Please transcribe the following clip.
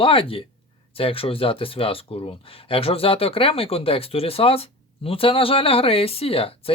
Владі. Це якщо взяти зв'язку рун. А якщо взяти окремий контекст Турісас, ну це, на жаль, агресія. Це